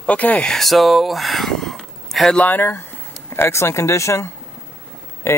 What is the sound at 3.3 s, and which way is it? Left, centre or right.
Speech, left.